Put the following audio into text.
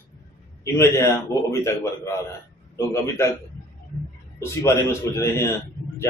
Image है वो अभी तक बरकरार है। लोग अभी तक उसी बारे में सोच रहे हैं।